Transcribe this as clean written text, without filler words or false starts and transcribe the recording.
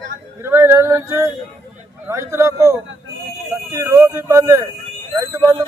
20 నెలల నుంచి రైతులకు ప్రతిరోజు ఇబ్బంది. రైతు బంధు.